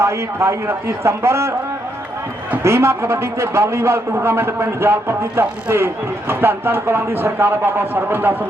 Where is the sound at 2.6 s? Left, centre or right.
Right.